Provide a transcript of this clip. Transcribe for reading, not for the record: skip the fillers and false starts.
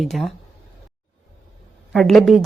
ಬೀಜ. ಕಡಲೆ ಬೀಜ.